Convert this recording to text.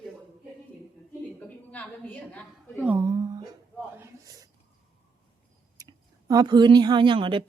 ที่หินก็มีงามแบบนี้นะ อ๋อ อ๋อ พื้นนี่เฮายังเอาได้